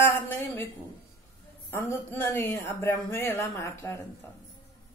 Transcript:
ఉదాహరణే మీకు అందుతుందని ఆ బ్రహ్మే ఇలా మాట్లాడుతుంది.